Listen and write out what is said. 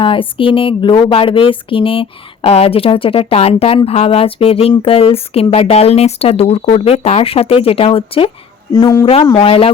স্কিনে গ্লো বাড়বে, স্কিনে যেটা হচ্ছে একটা টান টান ভাব আসবে, রিঙ্কলস কিংবা ডালনেসটা দূর করবে। তার সাথে যেটা হচ্ছে নোংরা ময়লা।